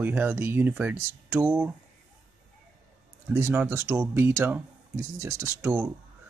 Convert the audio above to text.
You have the unified store. This is not the store beta, this is just a store.